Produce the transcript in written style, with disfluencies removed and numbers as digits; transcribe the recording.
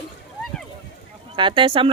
ค่ะแต่สำ